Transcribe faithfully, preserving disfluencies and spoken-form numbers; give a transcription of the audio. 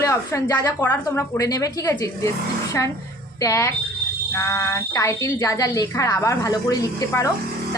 Option যা যা করার তোমরা করে নেবে, ঠিক আছে? Description, tag, title, যা যা লেখার আবার ভালো করে লিখতে পারো।